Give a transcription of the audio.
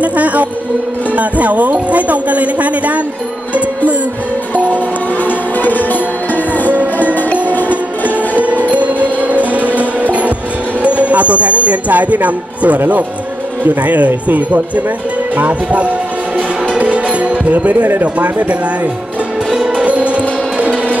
นะคะเอา แถวให้ตรงกันเลยนะคะในด้าน มือ เอาตัวแทนนักเรียนชายที่นำสวดนะลูกอยู่ไหนเอ่ย4 คนใช่ไหมมาสิครับ ถือไปด้วยเลยดอกไม้ไม่เป็นไร